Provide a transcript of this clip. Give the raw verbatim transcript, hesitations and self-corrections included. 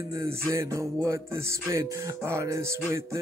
The zen on what to spend, honest with the.